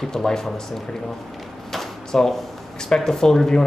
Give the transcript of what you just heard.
Keep the life on this thing pretty well. So expect the full review.